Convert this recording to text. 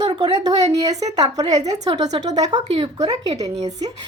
করে ধুয়ে নিয়েছি। তারপরে এই যে ছোট ছোট দেখো কিউব করে কেটে নিয়েছি।